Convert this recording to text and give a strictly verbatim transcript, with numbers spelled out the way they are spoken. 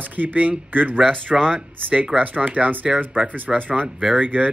Housekeeping, good restaurant, steak restaurant downstairs, breakfast restaurant, very good.